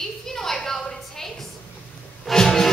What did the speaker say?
You know I got what it takes.